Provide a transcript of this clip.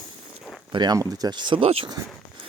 Прямо дитячий садочок.